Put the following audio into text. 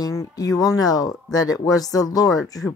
You will know that it was the Lord who